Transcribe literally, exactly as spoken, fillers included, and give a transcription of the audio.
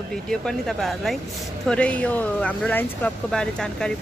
Video पनि तपाईँहरूलाई थोरै यो हाम्रो लायन्स क्लबको बारे जानकारी।